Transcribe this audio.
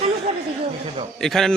এখানে।